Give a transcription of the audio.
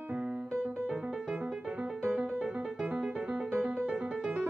(no speech)